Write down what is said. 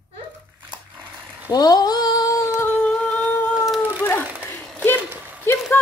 Oo! Kim? Kim?